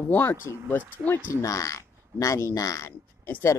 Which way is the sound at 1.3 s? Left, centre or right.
Left.